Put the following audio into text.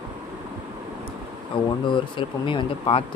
ஒன்று ஒரு சிற்பமே வந்து பார்த்து.